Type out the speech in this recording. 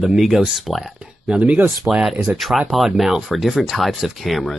The MiGoSplat. Now, the MiGoSplat is a tripod mount for different types of cameras.